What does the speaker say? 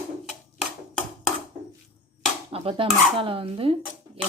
அப்போ தான் மசாலா வந்து.